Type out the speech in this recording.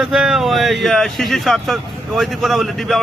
ওই শিশির সব ওই দিক কথা বলে ডিবি।